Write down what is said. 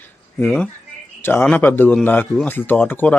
ఇదిగో చాలా పెద్దగా ఉంది ఆకు. అసలు తోటకూర.